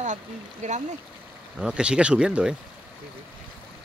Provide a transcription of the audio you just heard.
Grande. No, que sigue subiendo, ¿eh?